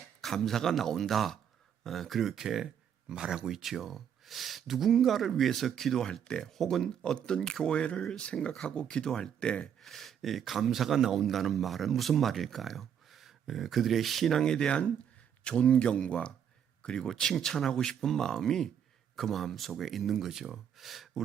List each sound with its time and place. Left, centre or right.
0.2 s a man's voice: centre
9.8 s a man's voice: centre